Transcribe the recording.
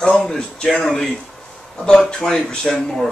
Elm is generally about 20% more